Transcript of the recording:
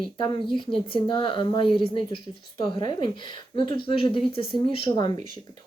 Там їхня ціна має різницю щось в 100 гривень. Ну тут ви вже дивіться самі, що вам більше підходить.